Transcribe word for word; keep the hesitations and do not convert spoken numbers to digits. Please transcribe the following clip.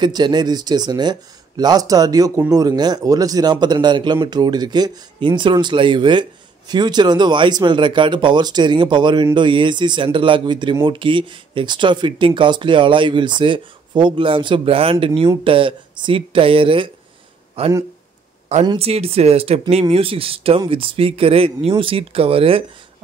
Chennai registration. Last R T O குன்னூருங்க. ஒரு லட்சத்தி நாற்பத்தி ரெண்டாயிரம் kilometre ஓடி இருக்குது. Insurance live. Feature வந்து voice mail record, power steering, power window, A C, central lock with remote key, extra fitting, costly alloy wheels, fog lamps, brand new ட seat tyre, un unseat stepney, music system with speaker, new seat cover.